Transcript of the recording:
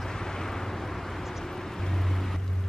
(no speech)